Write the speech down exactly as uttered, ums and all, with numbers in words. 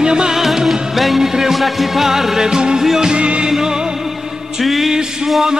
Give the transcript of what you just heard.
Mia mano, mentre una chitarra ed un violino ci suonano.